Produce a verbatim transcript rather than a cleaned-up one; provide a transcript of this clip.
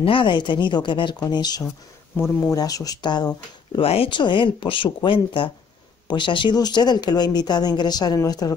Nada he tenido que ver con eso, murmura asustado. Lo ha hecho él por su cuenta. Pues ha sido usted el que lo ha invitado a ingresar en nuestra.